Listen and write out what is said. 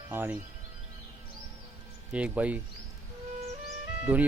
आणि एक बाई दोन्ही.